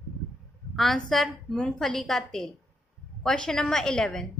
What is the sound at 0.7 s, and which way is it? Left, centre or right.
A woman's voice, centre.